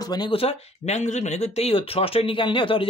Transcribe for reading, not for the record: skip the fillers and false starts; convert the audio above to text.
भनेको छ। म्याग्निच्युड भनेको त्यही हो, थ्रस्टै निकाल्ने अथवा।